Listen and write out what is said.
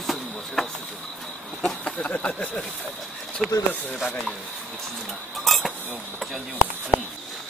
出头的时候大概有几斤啊？有将近5斤。